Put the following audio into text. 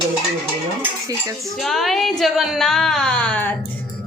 ঠিক আছে। জয় জগন্নাথ।